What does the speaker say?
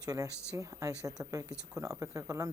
চলে আসছি। আইসা তারপরে কিছুক্ষণ অপেক্ষা করলাম।